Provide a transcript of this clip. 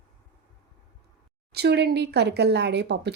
చూడండి, కరకరలాడే పప్పు.